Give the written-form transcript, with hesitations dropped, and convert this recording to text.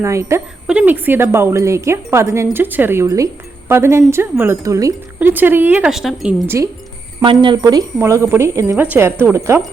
ആയിട്ട് ഒരു മിക്സിയുടെ ബൗളിലേക്ക് 15 ചെറിയുള്ളി, 15 വെളുത്തുള്ളി, ഒരു ചെറിയ കഷ്ണം ഇഞ്ചി, മഞ്ഞൾപ്പൊടി, മുളക് പൊടി എന്നിവ ചേർത്ത് കൊടുക്കാം.